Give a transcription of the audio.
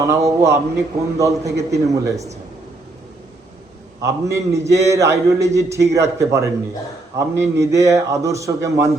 রানাবাবু, আপনি কোন দল থেকে তৃণমূলে এসেছেন? আপনি নিজের আইডিওলজি ঠিক রাখতে পারেননি, আপনি নিজের আদর্শকে মানতে।